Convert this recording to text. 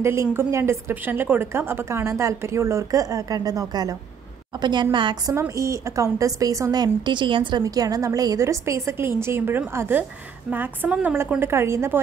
ലിങ്കും ഞാൻ ഡിസ്ക്രിപ്ഷനിൽ കൊടുക്കാം. അപ്പോൾ കാണാൻ താല്പര്യമുള്ളവർക്ക് കണ്ടു നോക്കാമല്ലോ. അപ്പോൾ ഞാൻ മാക്സിമം ഈ കൗണ്ടർ സ്പേസ് ഒന്ന് എംപ്റ്റി ചെയ്യാൻ ശ്രമിക്കുകയാണ്. നമ്മൾ ഏതൊരു സ്പേസ് ക്ലീൻ ചെയ്യുമ്പോഴും അത് മാക്സിമം നമ്മളെ കൊണ്ട് കഴിയുന്ന പോലെ.